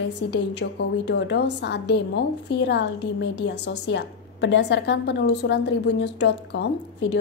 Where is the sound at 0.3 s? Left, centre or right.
Left.